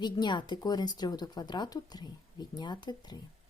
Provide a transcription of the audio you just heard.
Відняти корінь з 3 до квадрату 3. Відняти 3.